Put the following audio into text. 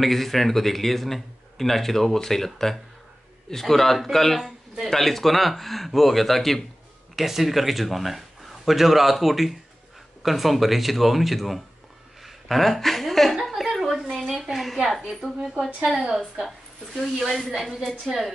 किसी फ्रेंड को देख लिया इसने कि नाच तो बहुत सही लगता है इसको। रात कल इसको ना वो हो गया था कि कैसे भी करके छिदवाना है, और जब रात को उठी कंफर्म करे छिदवाऊँ नहीं छिदवाऊँ, है ना? ना पता रोज नए नए पहन के आती है तो मेरे को अच्छा लगा उसका, उसके वो ये वाले डिजाइन मुझे अच्छे लग।